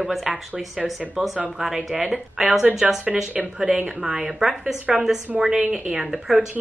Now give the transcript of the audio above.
It was actually so simple, so I'm glad I did. I also just finished inputting my breakfast from this morning and the protein.